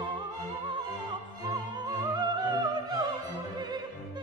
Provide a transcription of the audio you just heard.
(no speech)